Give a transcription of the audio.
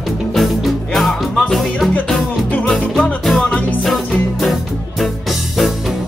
Já mám svoji raketu, tuhle tu planetu a na ní se letím.